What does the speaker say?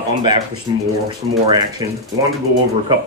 I'm back for some more action. I wanted to go over a couple.